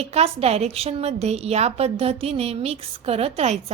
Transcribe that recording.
एकाच डायरेक्शनमध्ये या पद्धतीने मिक्स करत राहायचं.